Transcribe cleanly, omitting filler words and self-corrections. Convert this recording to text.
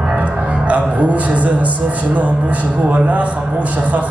אמרו שזה הסוף שלו, אמרו שהוא הלך, אמרו שכח.